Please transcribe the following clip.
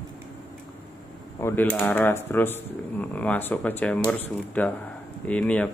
Oh, dilaras terus masuk ke chamber sudah. Ini ya.